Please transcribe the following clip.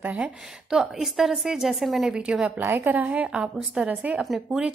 है। तो इस तरह से जैसे मैंने वीडियो में अप्लाई करा है, आप उस तरह से अपने पूरे